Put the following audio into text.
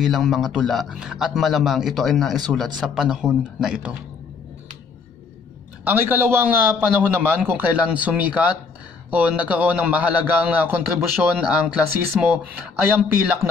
Bilang mga tula at malamang ito ay naisulat sa panahon na ito. Ang ikalawang panahon naman kung kailan sumikat o nagkaroon ng mahalagang kontribusyon ang klasismo ay ang pilak na